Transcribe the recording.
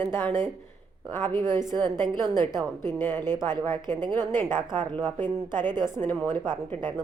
എന്താണ് ആവി വേവിച്ചത് എന്തെങ്കിലും ഒന്ന് കേട്ടോ, പിന്നെ അല്ലെങ്കിൽ പാലുവാഴക്ക എന്തെങ്കിലും ഒന്നേ ഉണ്ടാക്കാറുള്ളൂ. അപ്പോൾ ഇന്ന് തലേ ദിവസം തന്നെ മോന് പറഞ്ഞിട്ടുണ്ടായിരുന്നു.